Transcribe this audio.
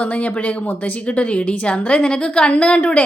വന്നു കഴിഞ്ഞപ്പോഴേക്ക് മുത്തശ്ശിക്കിട്ടൊരു ഇടി. ചന്ദ്രൻ, നിനക്ക് കണ്ണ് കണ്ടൂടെ?